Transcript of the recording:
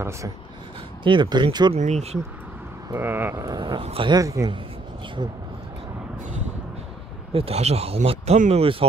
Қарасаң, енді бірінші орын мен үшін қаяқ екен? Даже Алматыдан.